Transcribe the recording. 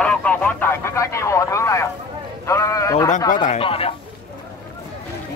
Cầu quá tải, quý khách đi bộ thứ này ạ. Cầu đang quá tải.